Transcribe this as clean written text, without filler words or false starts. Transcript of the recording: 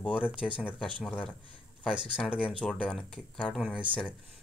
Bore అయితే చేసాం కదా కస్టమర్ దగ్గర, 500-600 ఏం చూడడం వెనక్కి, కాబట్టి మనం వేసేయాలి.